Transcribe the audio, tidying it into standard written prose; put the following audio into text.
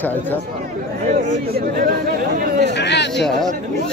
Saɛat.